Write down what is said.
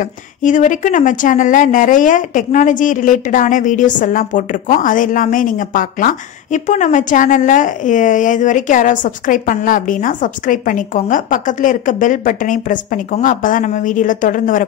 இது வரைக்கும் நம்ம சேனலில் நிறைய டெக்னாலஜி ரிலேட்டடான வீடியோஸ் எல்லாம் போட்டிருக்கோம். அதை எல்லாமே நீங்கள் பார்க்கலாம். இப்போ நம்ம சேனலில் இது வரைக்கும் யாராவது சப்ஸ்கிரைப் பண்ணல அப்படின்னா சப்ஸ்கிரைப் பண்ணிக்கோங்க. பக்கத்தில் இருக்க பெல் பட்டனையும் ப்ரெஸ் பண்ணிக்கோங்க. அப்போ தான் நம்ம வீடியோவில் தொடர்ந்து வர.